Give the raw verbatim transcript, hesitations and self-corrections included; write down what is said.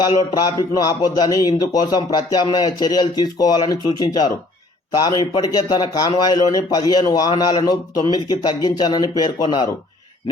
ట్రాఫిక్ను ఆపొద్దని, ఇందుకోసం ప్రత్యామ్నాయ చర్యలు తీసుకోవాలని సూచించారు. తాను ఇప్పటికే తన కాన్వాయ్లోని పదిహేను వాహనాలను తొమ్మిదికి తగ్గించానని పేర్కొన్నారు.